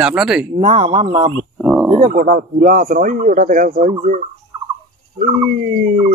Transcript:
আপনার? না, আমার না। এই যে গোটাল পুরা আছে না, ওই ওটা দেখা যাচ্ছে, ওই যে।